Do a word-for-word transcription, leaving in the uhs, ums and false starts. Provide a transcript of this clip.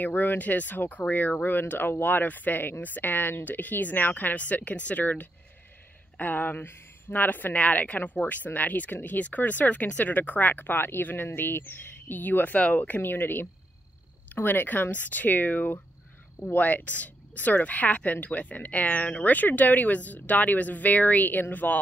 It ruined his whole career, ruined a lot of things, and he's now kind of considered, um, not a fanatic, kind of worse than that. He's con- he's sort of considered a crackpot even in the U F O community when it comes to what sort of happened with him. And Richard Doty was Doty was very involved.